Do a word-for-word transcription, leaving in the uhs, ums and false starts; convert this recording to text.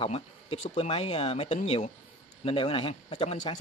Phòng á, tiếp xúc với máy máy tính nhiều nên đeo cái này ha, nó chống ánh sáng.